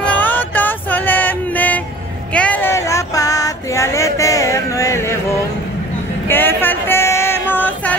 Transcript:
Voto solemne que de la patria al eterno elevó, que faltemos al